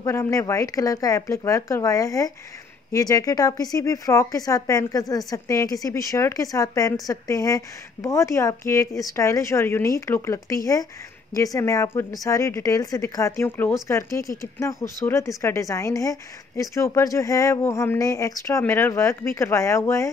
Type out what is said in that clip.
ऊपर हमने white colour का एप्लिक वर्क करवाया है। ये जैकेट आप किसी भी फ्रॉक के साथ पहन कर सकते हैं, किसी भी शर्ट के साथ पहन सकते हैं। बहुत ही आपकी एक स्टाइलिश और यूनिक लुक लगती है। जैसे मैं आपको सारी डिटेल से दिखाती हूँ क्लोज़ करके कि कितना खूबसूरत इसका डिज़ाइन है। इसके ऊपर जो है वो हमने extra mirror work भी करवाया हुआ है।